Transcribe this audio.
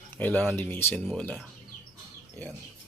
Kailangan linisin muna. Yan.